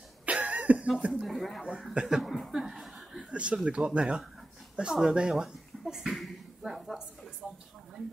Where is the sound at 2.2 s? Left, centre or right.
Centre.